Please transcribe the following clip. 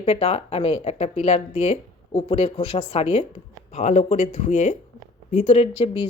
পেঁপেটা আমি একটা পিলার দিয়ে উপরের খোসা ছাড়িয়ে ভালো করে ধুয়ে ভিতরের যে বীজ।